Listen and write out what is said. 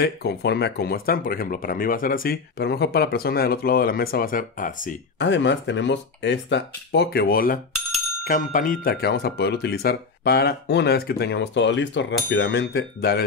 Conforme a cómo están. Por ejemplo, para mí va a ser así, pero a lo mejor para la persona del otro lado de la mesa va a ser así. Además, tenemos esta pokebola campanita que vamos a poder utilizar para, una vez que tengamos todo listo, rápidamente dar el